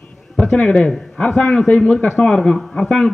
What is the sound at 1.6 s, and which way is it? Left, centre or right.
Speech, left.